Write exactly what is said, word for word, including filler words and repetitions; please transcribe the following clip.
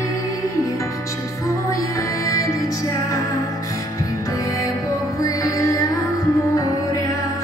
Чи твоє дитя піде по хвилях моря?